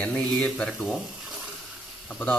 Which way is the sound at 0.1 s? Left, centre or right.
Centre.